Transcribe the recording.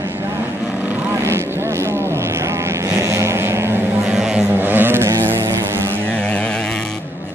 Adi Seto.